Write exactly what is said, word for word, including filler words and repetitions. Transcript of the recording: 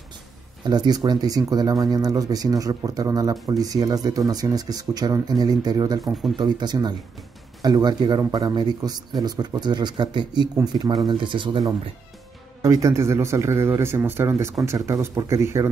A las diez cuarenta y cinco de la mañana, los vecinos reportaron a la policía las detonaciones que se escucharon en el interior del conjunto habitacional. Al lugar llegaron paramédicos de los cuerpos de rescate y confirmaron el deceso del hombre. Habitantes de los alrededores se mostraron desconcertados porque dijeron